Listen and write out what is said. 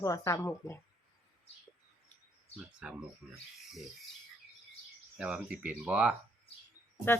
พ่อ 36 นี่ มัก 36 เนี่ยเลข แต่ว่ามันสิเป็นบ่ แต่